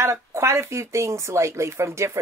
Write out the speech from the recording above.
Quite a few things lately from different